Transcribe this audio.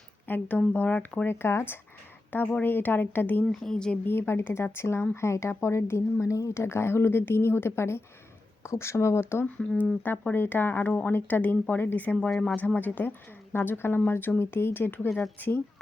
একদম ভরাট করে কাজ। তারপরে এটা আরেকটা দিন, এই যে বিয়ে বাড়িতে যাচ্ছিলাম। হ্যাঁ, এটা পরের দিন, মানে এটা গায়ে হলুদের দিনই হতে পারে খুব সম্ভবত। তারপরে এটা আরও অনেকটা দিন পরে ডিসেম্বরের মাঝামাঝিতে নাজু খালাম্মার জমিতেই যে ঢুকে যাচ্ছি।